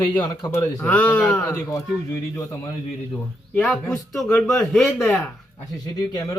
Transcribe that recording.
થઈ જવાનું ખબર જ છે. હા. આ દેખો, કેવું જોઈ રહી જો, તમારે જોઈ રહી જો. યા કુછ તો ગડબડ હે દયા. આ સીસીટીવી કેમેરો.